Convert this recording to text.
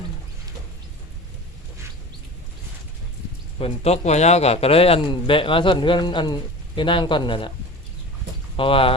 ฝนตกบ่ยาวก็เลยอันแบะมาส้นเฮือนอันพี่นางก่อนนั่นแหละ เพราะว่า